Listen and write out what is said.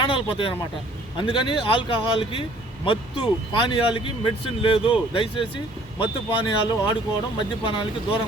ప్రాణాలు పోతాయి అన్నమాట. అందుకని ఆల్కహాల్కి, మత్తు పానీయాలకి మెడిసిన్ లేదు. దయచేసి మత్తు పానీయాలు వాడుకోవడం, మద్యపానాలకి దూరం.